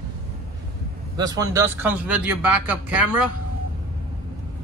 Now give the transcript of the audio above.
This one does comes with your backup camera.